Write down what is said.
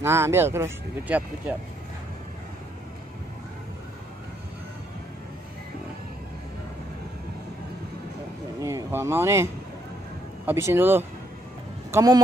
Nah, ambil terus. Good job, good job. Ini kalau mau nih, habisin dulu. Kamu.